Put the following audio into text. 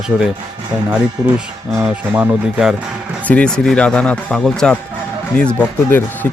আসরে। তাই নারী পুরুষ সমান অধিকার। শ্রী শ্রী রাধানাথ পাগলচাঁদ নিজ ভক্তদের।